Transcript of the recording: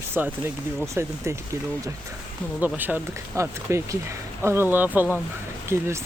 Saatine gidiyor olsaydım tehlikeli olacaktı. Bunu da başardık. Artık belki aralığa falan gelirse.